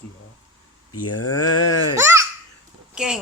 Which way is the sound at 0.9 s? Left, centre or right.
Left.